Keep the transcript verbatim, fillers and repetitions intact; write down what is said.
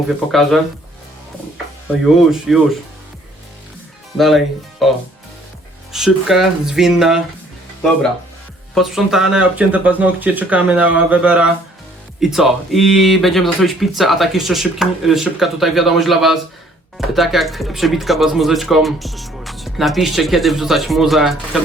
Mówię, pokażę. No już, już. Dalej, o. Szybka, zwinna. Dobra. Posprzątane, obcięte paznokcie, czekamy na Webera. I co? I będziemy zasolić pizzę, a tak jeszcze szybki, szybka tutaj wiadomość dla was. Tak jak przebitka była z muzyczką. Napiszcie, kiedy wrzucać muzę.